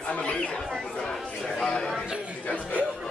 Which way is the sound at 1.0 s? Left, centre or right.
Centre.